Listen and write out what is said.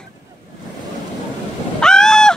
Ah!